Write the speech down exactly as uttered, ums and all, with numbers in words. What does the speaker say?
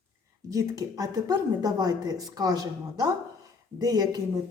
Дітки, а тепер ми давайте скажемо, да, деякими.